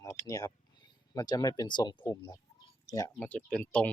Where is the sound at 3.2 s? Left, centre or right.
Centre.